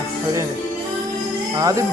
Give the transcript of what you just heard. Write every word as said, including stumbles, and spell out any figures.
ഒരു മിനിറ്റ്. ആദ്യം.